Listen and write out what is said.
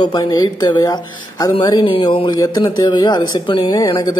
0.8 தேவையா, அது மாதிரி நீங்கள் உங்களுக்கு எத்தனை தேவையோ அதை செட் பண்ணிங்க. எனக்கு.